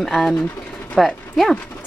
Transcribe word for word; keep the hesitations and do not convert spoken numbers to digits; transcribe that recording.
Um, but yeah.